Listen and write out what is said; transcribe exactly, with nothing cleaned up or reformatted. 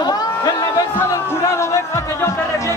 En la mesa del jurado deja que yo te reviente.